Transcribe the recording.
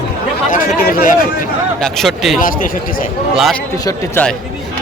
61 বলছে, 61। 61। লাস্ট 63 চাই। লাস্ট 63 চাই।